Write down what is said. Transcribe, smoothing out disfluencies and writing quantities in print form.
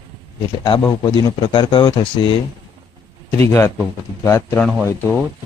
એટલે આ બહુપદીનો પ્રકાર કયો થશે? ત્રિઘાત બહુપદી. ઘાત ત્રણ હોય તો.